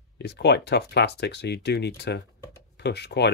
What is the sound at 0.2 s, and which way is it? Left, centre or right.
Speech, left.